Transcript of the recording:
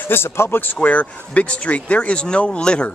This is a public square, big street. There is no litter.